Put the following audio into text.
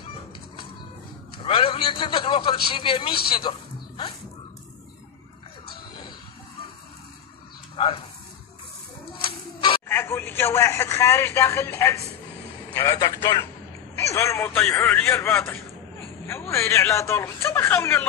4000 ريال ديال ذاك الوقت تشري بها ميسي درك. عارف. أقول لك واحد خارج داخل الحبس. هذاك ظلم ظلم وطيحوا عليا الباطل. ويلي على ظلم، أنتم خاوني.